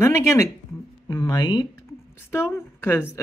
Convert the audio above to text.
Then again, it might still, because